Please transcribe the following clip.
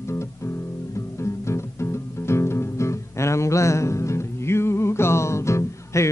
And I'm glad you called. Hey.